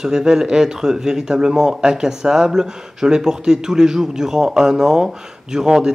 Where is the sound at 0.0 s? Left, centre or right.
Centre.